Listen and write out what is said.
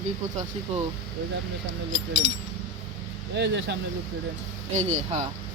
B85 কো। ওই যে আপনার সামনে লুক করেন, এই যে সামনে লুক করেন। এই যে হ্যাঁ।